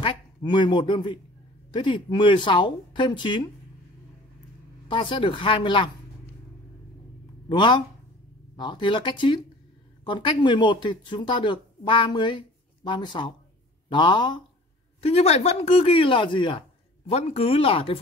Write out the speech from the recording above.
Cách 11 đơn vị. Thế thì 16 thêm 9 ta sẽ được 25. Đúng không? Đó, thì là cách 9. Còn cách 11 thì chúng ta được 30, 36. Đó. Thế như vậy vẫn cứ ghi là gì ạ? Vẫn cứ là cái.